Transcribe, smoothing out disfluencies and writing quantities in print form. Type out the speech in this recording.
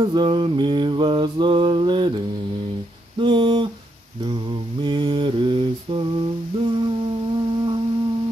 Sol, mi, fa, sol, le, do, do, do, mi, re, sol, do.